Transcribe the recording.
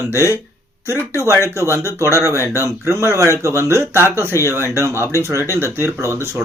வந்து திருட்டு வழக்கு வந்து தொடர வேண்டும், கிரிமினல் வழக்கு வந்து தாக்கல் செய்ய வேண்டும் அப்படின்னு சொல்லிட்டு இந்த தீர்ப்புல வந்து.